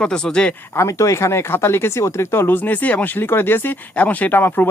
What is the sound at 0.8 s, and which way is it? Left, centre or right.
Speech, left.